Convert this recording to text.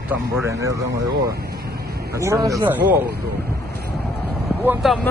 Там, блин, я думаю, о, а что мне с Урожай. голоду? Вон там.